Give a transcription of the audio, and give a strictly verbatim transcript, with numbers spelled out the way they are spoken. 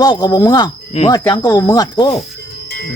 ว้าก็บ่เมื่อเมื่อจังก็บ่เมื่อโธ่.